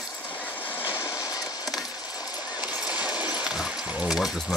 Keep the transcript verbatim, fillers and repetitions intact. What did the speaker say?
Ach, oh, what, das